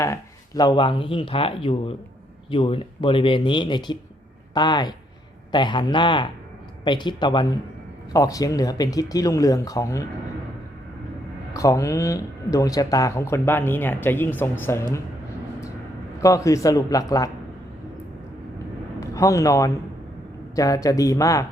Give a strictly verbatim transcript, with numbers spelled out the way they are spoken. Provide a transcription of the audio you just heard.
เราวางหิ้งพระอยู่อยู่บริเวณนี้ในทิศใต้ แต่หันหน้าไปทิศตะวันออกเฉียงเหนือเป็นทิศที่รุ่งเรืองของ ของ ดวงชะตาของคนบ้านนี้เนี่ยจะยิ่งส่งเสริม ก็คือสรุปหลักๆ ห้องนอน จะจะดีมาก